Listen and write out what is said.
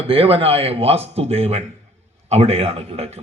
ദേവനായ വാസ്തുദേവൻ അവിടെയാണ് കിടക്കുന്നത്.